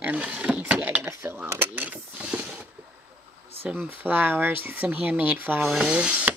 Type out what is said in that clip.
Empty. See, I gotta fill all these. Some flowers, some handmade flowers.